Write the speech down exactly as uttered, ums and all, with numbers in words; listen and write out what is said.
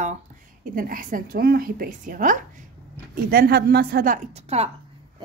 إذا أحسنتم أحبائي الصغار. إذا هذا النص هذا يتقرأ.